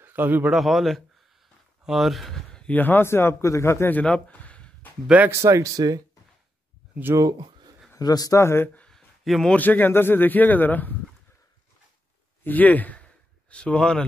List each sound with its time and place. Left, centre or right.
0.0 s a man's voice: right
0.5 s speech: centre
2.7 s a man's voice: left
3.9 s speech: centre
5.4 s speech: right
5.8 s speech: right
7.2 s speech: right
8.0 s speech: left
8.4 s a man's voice: left
8.7 s a sound: centre
9.2 s a man's voice: centre
9.5 s speech: left
12.4 s speech: left